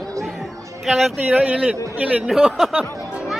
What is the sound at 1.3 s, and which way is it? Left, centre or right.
Speech, right.